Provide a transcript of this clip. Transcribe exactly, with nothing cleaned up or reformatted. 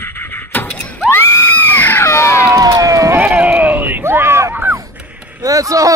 Holy crap! That's all.